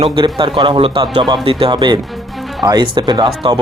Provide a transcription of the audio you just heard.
গ্রেপ্তার করা হলো তার জবাব দিতে হবে। আইএসএফের রাস্তা।